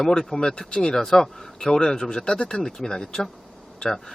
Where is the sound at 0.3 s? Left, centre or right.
Left.